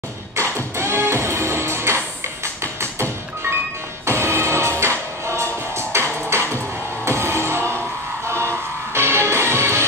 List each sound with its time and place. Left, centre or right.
0.4 s music: right